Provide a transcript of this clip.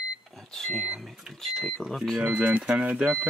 Let's see. Let's take a look. Do you have the antenna adapter?